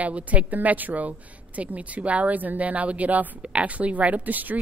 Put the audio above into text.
I would take the metro, take me 2 hours, and then I would get off actually right up the street.